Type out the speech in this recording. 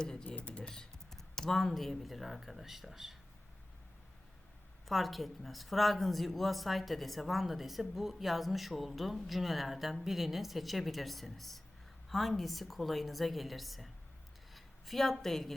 De diyebilir. Wann diyebilir arkadaşlar. Fark etmez. Fragen Sie Uhrzeit de dese, wann da dese bu yazmış olduğum cümlelerden birini seçebilirsiniz. Hangisi kolayınıza gelirse. Fiyatla ilgili.